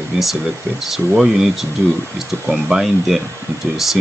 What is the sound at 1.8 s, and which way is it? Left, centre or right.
Speech, right.